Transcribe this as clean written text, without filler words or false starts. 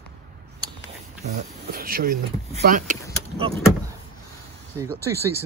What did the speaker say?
Show you in the back. Up. So you've got two seats.